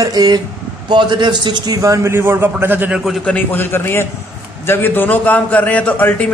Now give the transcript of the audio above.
एक positive 61 milli volt का potential generate करने की कोशिश करनी है। जब ये दोनों काम कर रहे हैं तो अल्टीमेट।